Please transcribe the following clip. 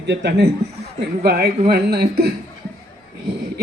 ಜತ್ತಾನೆ bike ಮಣ್ಣಕ್ಕ.